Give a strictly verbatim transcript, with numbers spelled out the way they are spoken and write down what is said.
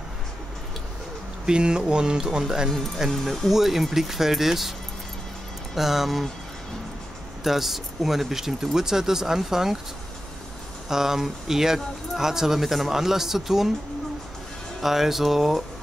Bin und, und ein, eine Uhr im Blickfeld ist, ähm, dass um eine bestimmte Uhrzeit das anfängt. Ähm, eher hat es aber mit einem Anlass zu tun. Also.